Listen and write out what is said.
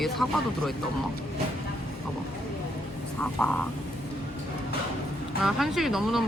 사과도 들어있다, 엄마. 봐봐. 사과. 아, 한식이 너무너무.